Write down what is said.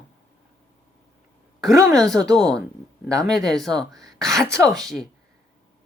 그러면서도 남에 대해서 가차없이.